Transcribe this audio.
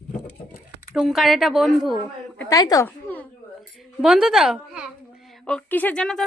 টুঙ্কার এটা বন্ধু, তাই তো? বন্ধু তো? ও কিসের জন্য তোর?